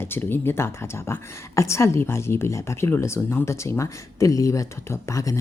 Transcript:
ချစ်တို့ရင်မေတ္တာထားကြပါ။အချက်လေးပါရေးပေးလိုက်။ဘာဖြစ်လို့လဲဆိုနောက်တစ်ချိန်မှာတစ်လေးပဲထွက်ထွက်ဘာကန။